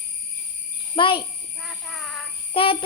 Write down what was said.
By.